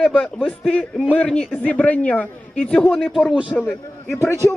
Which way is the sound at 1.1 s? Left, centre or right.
Centre.